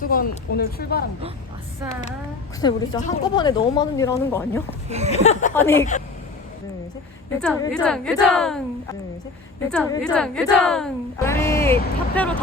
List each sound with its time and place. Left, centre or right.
0.0 s a woman's voice: left
2.6 s a woman's voice: centre
4.9 s speech: centre
5.1 s a woman's voice: centre
7.4 s a woman's voice: centre